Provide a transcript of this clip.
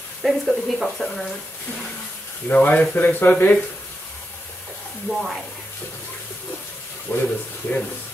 Baby's got the hiccups at the moment. You know why you're feeling so big? Why? William is twins.